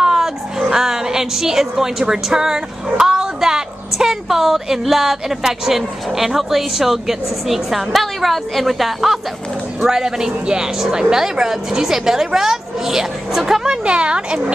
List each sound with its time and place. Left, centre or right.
0.0 s a woman's voice: centre
13.7 s speech: centre